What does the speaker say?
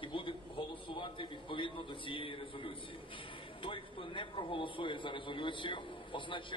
І буде голосувати відповідно до цієї резолюції. Той, хто не проголосує за резолюцію, означає.